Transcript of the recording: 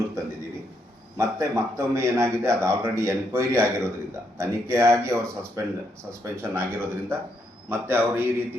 ತಂದಿದ್ದೀವಿ. ಮತ್ತೆ ಮತ್ತೊಮ್ಮೆ ಏನಾಗಿದೆ, ಅದು ಆಲ್ರೆಡಿ ಎನ್ಕ್ವೈರಿ ಆಗಿರೋದ್ರಿಂದ, ತನಿಖೆ ಆಗಿ ಅವರು ಸಸ್ಪೆನ್ಷನ್ ಆಗಿರೋದ್ರಿಂದ, ಮತ್ತೆ ಅವರು ಈ ರೀತಿ.